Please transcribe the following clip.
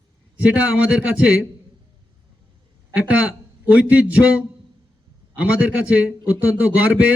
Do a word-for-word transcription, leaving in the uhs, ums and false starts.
সেটা আমাদের কাছে একটা ঐতিহ্য, আমাদের কাছে অত্যন্ত গর্বের।